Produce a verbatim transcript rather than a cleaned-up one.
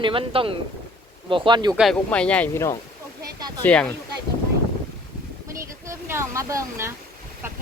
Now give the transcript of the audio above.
นี่มันต้อง บ่ควรอยู่ใกล้กกไม้ใหญ่พี่น้อง โอเคจ้าตอน เสี่ยง นี้อยู่ใกล้ต้นไม้ มื้อนี้ก็คือพี่น้องมาเบิ่งนะ ประเพ